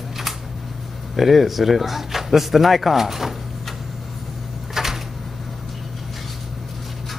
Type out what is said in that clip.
It is, it is. This is the Nikon.